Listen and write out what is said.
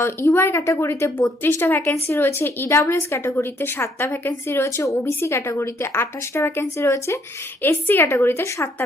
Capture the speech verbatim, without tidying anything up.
UR ক্যাটাগরিতে বত্রিশটা vacancy রয়েছে, ইডাব্লিউএস ক্যাটাগরিতে সাতটা ভ্যাকেন্সি রয়েছে, ওবিসি ক্যাটাগরিতে আঠাশটা ভ্যাকেন্সি রয়েছে, এসসি ক্যাটাগরিতে সাতটা।